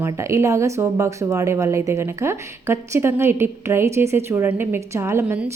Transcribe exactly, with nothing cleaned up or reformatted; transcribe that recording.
ఇలాగ soap box వాడే వాళ్ళైతే కనుక ఖచ్చితంగా ఈ టిప్ ట్రై చేసే చూడండి, మీకు చాలా మంచి.